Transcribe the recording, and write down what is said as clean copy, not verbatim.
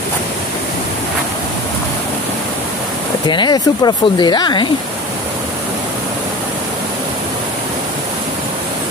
Tiene su profundidad, ¿eh?